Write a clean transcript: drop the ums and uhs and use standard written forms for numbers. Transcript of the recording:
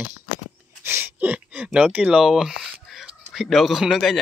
Nửa kilo biết được không nữa cả nhà.